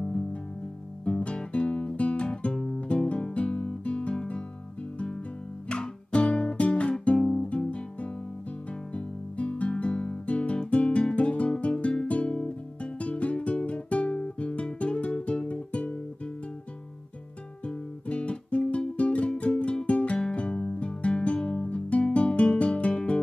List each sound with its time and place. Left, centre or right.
1.0 s guitar: left
4.9 s music: left
8.9 s guitar: left
17.6 s guitar: left
20.2 s music: centre
21.6 s music: left
22.0 s guitar: left